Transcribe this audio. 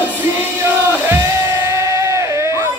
In your head.